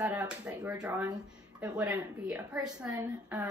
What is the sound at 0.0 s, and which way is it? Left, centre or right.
A woman's voice, centre.